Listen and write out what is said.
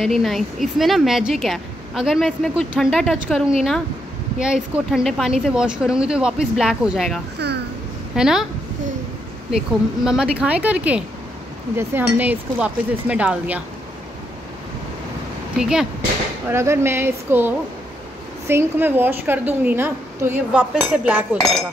Very nice. इसमें ना magic है, अगर मैं इसमें कुछ ठंडा टच करूँगी ना या इसको ठंडे पानी से वॉश करूँगी तो ये वापस ब्लैक हो जाएगा। हाँ। है ना? देखो मम्मा दिखाएं करके, जैसे हमने इसको वापस इसमें डाल दिया, ठीक है। और अगर मैं इसको सिंक में वॉश कर दूंगी ना तो ये वापस से ब्लैक हो जाएगा।